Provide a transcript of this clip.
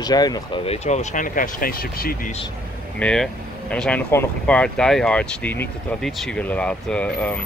Bezuinigen, weet je wel. Waarschijnlijk krijgen ze geen subsidies meer. En er zijn er gewoon nog een paar diehards die niet de traditie willen laten.